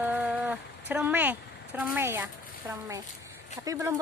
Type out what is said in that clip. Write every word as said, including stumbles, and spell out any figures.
Cereme, cereme ya, cereme. Tapi belum.